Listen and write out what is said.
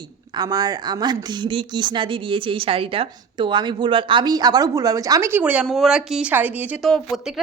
আমার আমার দিদি কৃষ্ণাদি দিয়েছে এই শাড়িটা। তো আমি আবারও ভুলভাল বলছি, আমি কী করে জানবো ওরা কী শাড়ি দিয়েছে? তো প্রত্যেকটা।